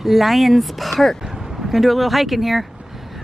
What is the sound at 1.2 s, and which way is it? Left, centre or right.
Speech, centre.